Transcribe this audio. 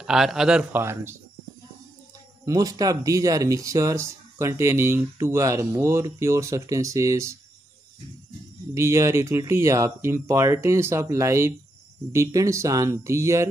Or other forms. Most of these are mixtures containing two or more pure substances. Their utility of importance of life depends on their